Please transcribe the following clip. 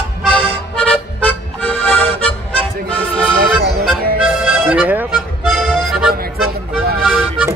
Yep. That's the one I told him to watch.